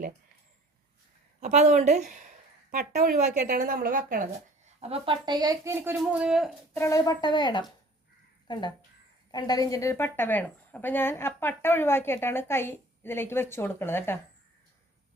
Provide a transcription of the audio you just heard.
അപ്പോൾ അതുകൊണ്ട് പട്ട ഒഴിവാക്കിയിട്ടാണ് നമ്മൾ വെക്കണത്. അപ്പോൾ പട്ടയ്ക്ക് എനിക്കൊരു 3 ഇത്രയുള്ളൊരു പട്ട വേണം. കണ്ട, 2.5 ഇഞ്ചിന്റെ ഒരു പട്ട വേണം. അപ്പം ഞാൻ ആ പട്ട ഒഴിവാക്കിയിട്ടാണ് കൈ ഇതിലേക്ക് വെച്ച് കൊടുക്കണത് കേട്ടോ.